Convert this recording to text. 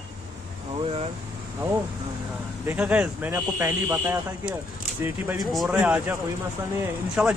आओ यार। आओ। हाँ, देखा गाइस, मैंने आपको पहले ही बताया था कि सेठी भाई भी बोल रहे हैं आजा, कोई मसला नहीं है इंशाल्लाह।